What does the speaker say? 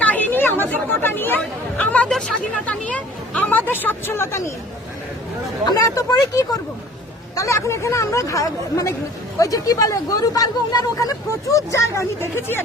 কাহিনী আমাদের কোটা নিয়ে, আমাদের স্বাধীনতা নিয়ে, আমাদের সচ্ছলতা নিয়ে। আমরা এত পরে কি করব? তাহলে এখন এখানে আমরা মানে ওই যে কি বলে গরু পালবো, ওনার ওখানে প্রচুর জায়গা আমি দেখেছি।